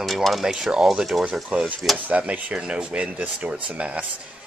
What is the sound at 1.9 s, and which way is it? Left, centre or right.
Speech, right.